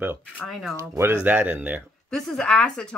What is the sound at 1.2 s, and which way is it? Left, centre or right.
Speech, right.